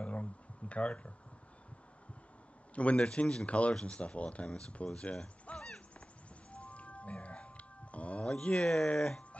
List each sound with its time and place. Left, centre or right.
0.0 s a sound: left
2.7 s speech: left
6.5 s music: left